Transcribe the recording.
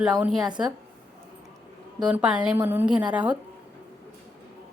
लावून हे असं दोन पाळणे म्हणून घेणार आहोत.